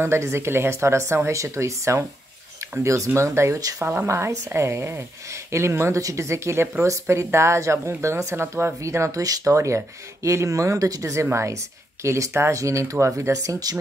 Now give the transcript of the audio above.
Manda dizer que Ele é restauração, restituição. Deus manda eu te falar mais, é. Ele manda eu te dizer que Ele é prosperidade, abundância na tua vida, na tua história. E Ele manda eu te dizer mais, que Ele está agindo em tua vida.